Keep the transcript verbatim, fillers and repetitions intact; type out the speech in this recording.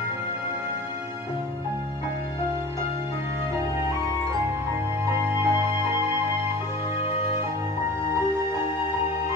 (no speech)